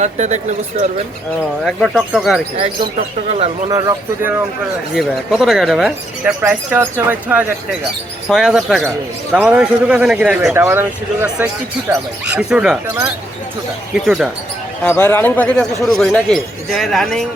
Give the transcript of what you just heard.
কালারটা দেখলে বুঝতে পারবেন। ও, একবার টকটকা আর কি। একদম টকটকা লাল, মনে হয় রক্ত দিয়ে রং করে রাখছে। জি ভাই, কত টাকা এটা ভাই? এটার প্রাইসটা হচ্ছে ভাই 6000 টাকা। 6000 টাকা। দামাদামি সুযোগ আছে নাকি? ভাই, দামাদামি সুযোগ আছে কিছুটা ভাই। কিছুটা? না, কিছুটা। কিছুটা। হ্যাঁ ভাই, রানিং প্যাকেজ আজকে শুরু করি নাকি? যে রানিং।